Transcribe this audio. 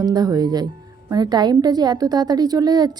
সন্ধ্যা হয়ে যায়। মানে টাইমটা যে এত তাড়াতাড়ি চলে যাচ্ছে।